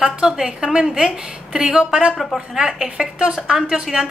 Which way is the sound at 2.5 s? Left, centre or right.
Centre.